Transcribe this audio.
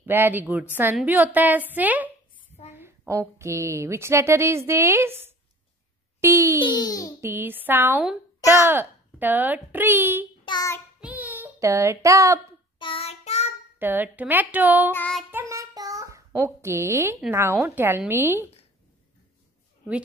Very good. Sun भी होता है S से? Okay. Which letter is this? T. T sound T. T tree. T tree. T tub. T tub. T tomato. T tomato. Okay. Now tell me which